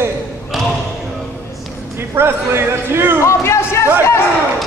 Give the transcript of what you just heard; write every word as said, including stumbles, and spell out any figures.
Keep wrestling, that's you. Oh, yes, yes, yes.